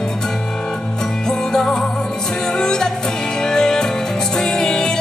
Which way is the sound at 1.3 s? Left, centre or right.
Centre.